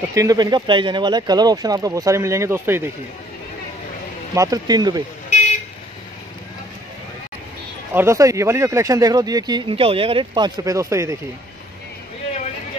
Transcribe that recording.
तो 3 रुपये इनका प्राइस आने वाला है। कलर ऑप्शन आपको बहुत सारे मिल जाएंगे दोस्तों, ये देखिए मात्र 3 रुपये। और दोस्तों ये वाली जो कलेक्शन देख रहे हो ये कि इनका हो जाएगा रेट 5 रुपये दोस्तों, ये देखिए।